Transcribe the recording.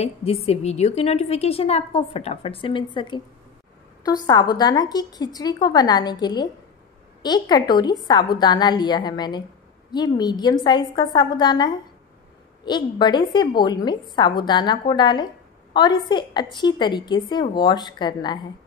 जिससे वीडियो की नोटिफिकेशन आपको फटाफट से मिल सके। तो साबूदाना की खिचड़ी को बनाने के लिए एक कटोरी साबूदाना लिया है मैंने। ये मीडियम साइज़ का साबूदाना है। एक बड़े से बोल में साबूदाना को डालें और इसे अच्छी तरीके से वॉश करना है।